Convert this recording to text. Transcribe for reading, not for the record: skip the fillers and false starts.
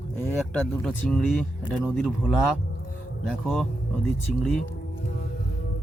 এই একটা দুটো চিংড়ি, এটা নদীর ভোলা, দেখো নদীর চিংড়ি।